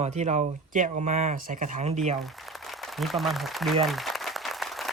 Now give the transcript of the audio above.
ที่เราแยกออกมาใส่กระถางเดียว นี่ประมาณ 6 เดือน